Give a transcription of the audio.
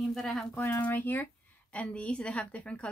That I have going on right here, and these, they have different colors.